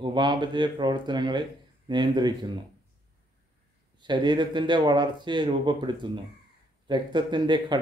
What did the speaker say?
ഉപാപചയ പ്രവർത്തനങ്ങളെ നിയന്ത്രിക്കുന്നു. ശരീരത്തിൻ്റെ വളർച്ചയെ രൂപപ്പെടുത്തുന്നു. രക്തത്തിൻ്റെ.